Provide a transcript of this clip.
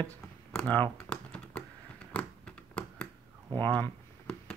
Now 1.